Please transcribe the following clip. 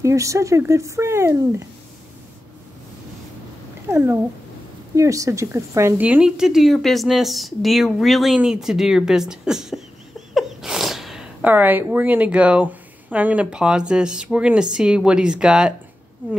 You're such a good friend. Hello. You're such a good friend. Do you need to do your business? Do you really need to do your business? All right, we're going to go. I'm going to pause this. We're going to see what he's got.